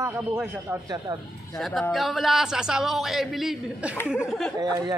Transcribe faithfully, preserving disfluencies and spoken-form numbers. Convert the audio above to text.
Mga kabuhay, shout out, shout out. Shout out ka pala sa asawa ko kay Evelyn. Ayan, ayan.